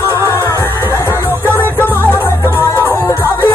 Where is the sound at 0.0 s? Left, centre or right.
Right.